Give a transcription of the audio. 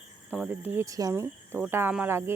তোমাদের দিয়েছি আমি, তো ওটা আমার আগে।